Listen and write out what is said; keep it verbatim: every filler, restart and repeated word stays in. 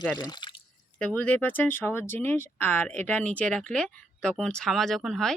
পারবেন। তো বুঝতেই পারছেন সহজ জিনিস। আর এটা নিচে রাখলে তখন ছামা যখন হয়।